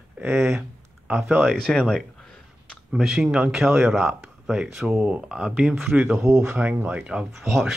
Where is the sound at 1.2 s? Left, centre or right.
Right.